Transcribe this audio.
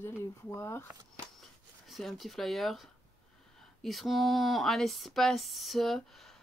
Vous allez voir, c'est un petit flyer. Ils seront à l'espace.